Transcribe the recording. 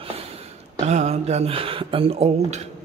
Than an old.